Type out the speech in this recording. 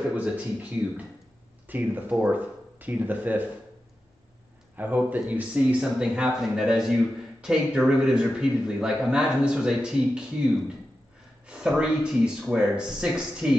It was a t cubed, t to the fourth, t to the fifth. I hope that you see something happening, that as you take derivatives repeatedly, like imagine this was a t cubed, 3t squared, 6t.